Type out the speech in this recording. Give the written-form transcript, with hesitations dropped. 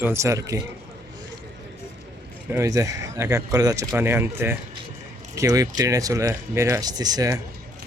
চলছে আর কি। ওই যে এক এক করে যাচ্ছে পানি আনতে, কেউ ইফতারি নিয়ে চলে বেরিয়ে আসতেছে।